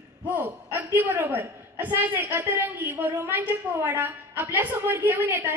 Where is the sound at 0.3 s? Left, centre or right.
Right.